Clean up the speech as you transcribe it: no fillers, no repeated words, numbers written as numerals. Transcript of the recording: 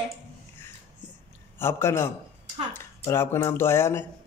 आपका नाम? हाँ। और आपका नाम तो आयान है।